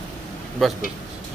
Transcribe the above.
बस बस।